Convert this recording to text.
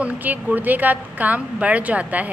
उनके गुर्दे का काम बढ़ जाता है।